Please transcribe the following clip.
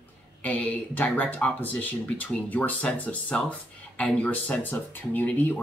a direct opposition between your sense of self and your sense of community.